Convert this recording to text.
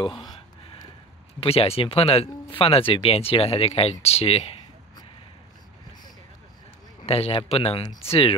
不小心放到嘴边去了，它就开始吃，但是还不能自如。